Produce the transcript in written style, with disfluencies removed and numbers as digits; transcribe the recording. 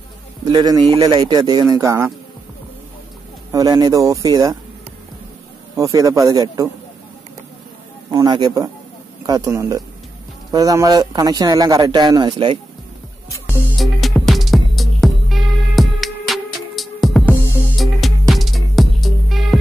ഇതിലൊരു നീല ലൈറ്റ് കത്തിയൊക്കെ നിങ്ങൾക്ക് കാണാം. അതുപോലെ തന്നെ ഇത് ഓഫ് ചെയ്തപ്പോൾ അത് കെട്ടു, ഓണാക്കിയപ്പോൾ കത്തുന്നുണ്ട്. അപ്പോൾ നമ്മൾ കണക്ഷൻ എല്ലാം കറക്റ്റായെന്ന് മനസ്സിലായി.